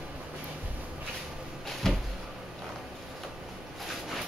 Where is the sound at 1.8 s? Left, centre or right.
Centre.